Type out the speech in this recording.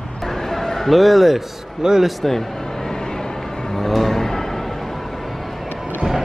Look at this. Look at this thing. Oh.